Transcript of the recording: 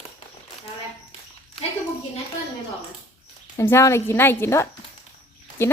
แล้วแหละใช้คือบุกินแอปเปิ้ลไม่บอกนะ เห็นเช้าอะไรกินได้กินรถ กิน